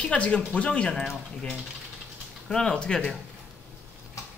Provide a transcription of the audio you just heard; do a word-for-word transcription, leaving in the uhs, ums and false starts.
P가 지금 고정이잖아요, 이게. 그러면 어떻게 해야 돼요?